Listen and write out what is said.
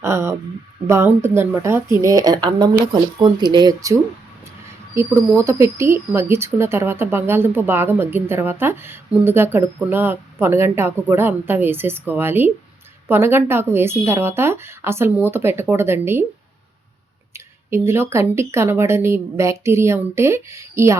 బావుంటుందనమాట. అన్నంలో కలుపుకొని తినేయొచ్చు. ఇప్పుడు మూత పెట్టి మగ్గించుకున్న తర్వాత బంగాళదుంప బాగా మగ్గిన తర్వాత ముందుగా కడుక్కున్న పొనగంటాకు కూడా అంతా వేసేసుకోవాలి. పొనగంటాకు వేసిన తర్వాత అసలు మూత పెట్టకూడదండి. ఇందులో కంటికి కనబడని బ్యాక్టీరియా ఉంటే ఈ